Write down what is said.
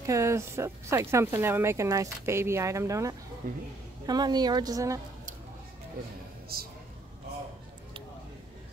Because it looks like something that would make a nice baby item, don't it? Mm-hmm. How many yards is in it? It has.